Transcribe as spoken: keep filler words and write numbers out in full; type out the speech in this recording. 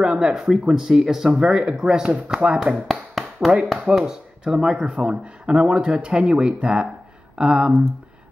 Around that frequency is some very aggressive clapping right close to the microphone, and I wanted to attenuate that. Um,